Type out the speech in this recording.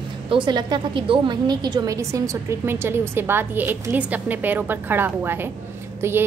तो उसे लगता था कि 2 महीने की जो मेडिसिन और ट्रीटमेंट चली उसके बाद ये एटलीस्ट अपने पैरों पर खड़ा हुआ है। तो ये।